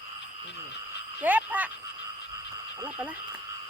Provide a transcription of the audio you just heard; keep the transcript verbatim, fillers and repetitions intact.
เก็บพะ ไปละไปละ.